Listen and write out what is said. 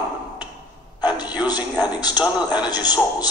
And using an external energy source.